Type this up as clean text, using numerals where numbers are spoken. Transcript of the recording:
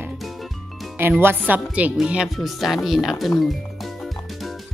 And what subject we have to study in afternoon?